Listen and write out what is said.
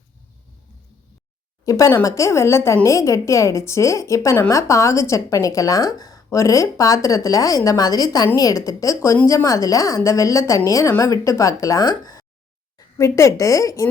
இப்போ நமக்கு வெள்ளை தண்ணி கெட்டி ஆயிடுச்சு. இப்போ நம்ம பாகு செக் பண்ணிக்கலாம். ஒரு பாத்திரத்தில் இந்த மாதிரி தண்ணி எடுத்துட்டு கொஞ்சமாக அதில் அந்த வெள்ளை தண்ணியை நம்ம விட்டு பார்க்கலாம். விட்டுட்டு.